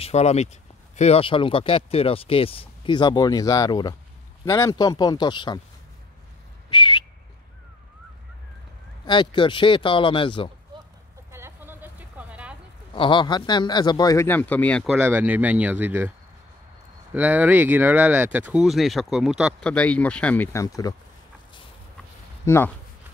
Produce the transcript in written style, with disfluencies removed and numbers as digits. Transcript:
És valamit főhasalunk a kettőre, az kész. Kizabolni záróra. De nem tudom pontosan. Egy kör séta alla mezzo. A telefonod az csak kamerázni tud? Aha, hát nem, ez a baj, hogy nem tudom ilyenkor levenni, hogy mennyi az idő. Régin le lehetett húzni, és akkor mutatta, de így most semmit nem tudok. Na.